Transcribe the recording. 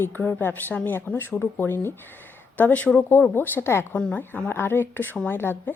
বিগ্রহের ব্যবসা আমি এখনও শুরু করিনি, তবে শুরু করব, সেটা এখন নয়, আমার আরও একটু সময় লাগবে।